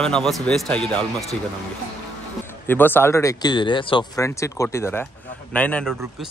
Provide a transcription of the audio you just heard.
7 hours waste ಆಗಿದೆ almost ಈಗ ನಮಗೆ. ಈ bus already ಎಕ್ಕಿದ್ದೀರಿ. So front seat ಕೊಟ್ಟಿದ್ದಾರೆ. 900 ರುಪೀಸ್.